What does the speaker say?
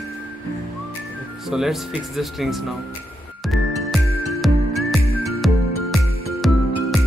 So let's fix the strings now.